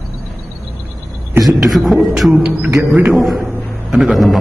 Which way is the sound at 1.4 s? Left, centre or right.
Centre.